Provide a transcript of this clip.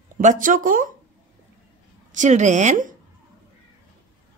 बच्चों को चिल्ड्रेन।